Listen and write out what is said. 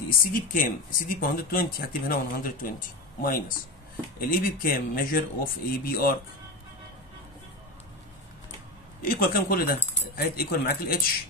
السي دي بكام؟ السي دي ب 120، هكتب هنا 120 minus ال AB بكام؟ Measure of AB arc equal كام كل ده؟ هت equal معاك ال H.